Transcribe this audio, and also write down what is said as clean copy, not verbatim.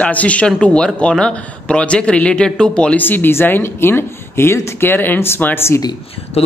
Assistant to work on a project related to policy design in health care and smart city. તો.